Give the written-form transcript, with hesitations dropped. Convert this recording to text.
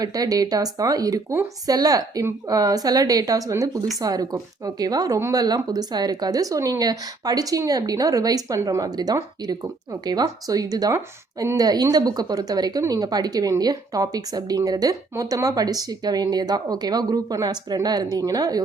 Datas தான் இருக்கும். சில டேட்டாஸ் வந்து புதுசாக இருக்கும். ஓகேவா? ரொம்பலாம் புதுசாக இருக்காது. ஸோ நீங்கள் படிச்சீங்க அப்படின்னா ரிவைஸ் பண்ணுற மாதிரி தான் இருக்கும். ஓகேவா? ஸோ இதுதான் இந்த புக்கை பொறுத்த வரைக்கும் நீங்கள் படிக்க வேண்டிய டாபிக்ஸ் அப்படிங்கிறது. மொத்தமாக படிச்சிக்க வேண்டியதான். ஓகேவா? குரூப் 1 ஆஸ்பிரண்டாக இருந்தீங்கன்னா.